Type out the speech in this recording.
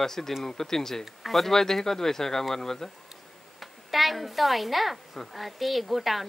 दिनको 300। कति बजीदेखि कति बजीसम्म काम गर्नुपर्छ? टाइम त होइन, त्यही गोटा।